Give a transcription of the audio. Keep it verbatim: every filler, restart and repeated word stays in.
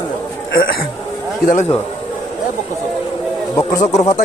কি দালাইছো? বক্কর চক্কর ফাতা।